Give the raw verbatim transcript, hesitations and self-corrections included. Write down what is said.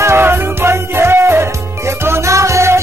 Ũru mũingĩ. Gĩkũng'arĩria.